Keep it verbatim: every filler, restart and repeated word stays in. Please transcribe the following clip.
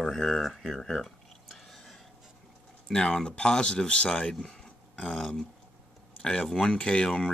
Here, here, here. Now on the positive side, um, I have one K ohm.